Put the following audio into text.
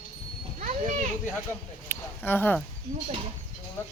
અહ.